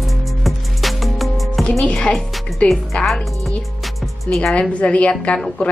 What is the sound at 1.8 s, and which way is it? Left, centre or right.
Speech, centre.